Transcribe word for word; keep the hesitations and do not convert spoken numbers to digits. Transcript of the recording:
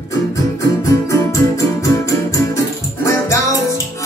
Well, don't.